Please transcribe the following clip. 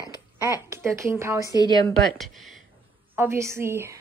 At the King Power Stadium, but obviously